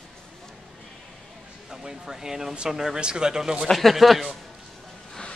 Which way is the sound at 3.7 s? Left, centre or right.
Centre.